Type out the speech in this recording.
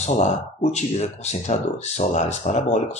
Solar utiliza concentradores solares parabólicos.